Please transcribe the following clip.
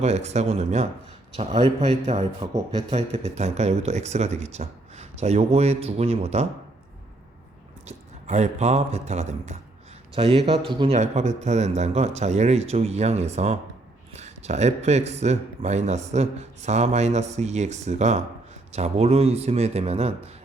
거 x하고 놓으면 자, 알파일 때 알파고 베타일 때 베타니까 여기도 x가 되겠죠. 자, 요거의 두 근이 뭐다? 알파, 베타가 됩니다. 자, 얘가 두 근이 알파, 베타 된다는 건 자, 얘를 이쪽 이항해서 자, fx 마이너스 4 마이너스 2x가 자, 뭐로 인수분해 되면은